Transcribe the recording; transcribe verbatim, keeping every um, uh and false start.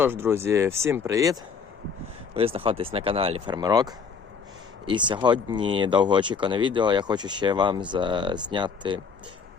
Тож, друзі, всім привіт! Ви знаходитесь на каналі Фермерок. І сьогодні довгоочікуване відео, я хочу ще вам зняти.